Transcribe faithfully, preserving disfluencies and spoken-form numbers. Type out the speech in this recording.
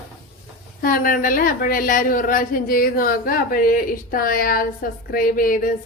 കണ്ടല്ലേ? അപ്പോഴെല്ലാവരും ഒരു പ്രാവശ്യം ചെയ്ത് നോക്കുക. അപ്പോഴേ ഇഷ്ടമായാൽ സബ്സ്ക്രൈബ് ചെയ്ത്.